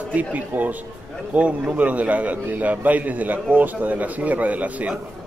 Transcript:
Típicos con números de bailes de la costa, de la sierra, de la selva.